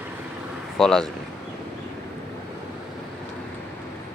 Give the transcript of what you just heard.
ফল আসবে।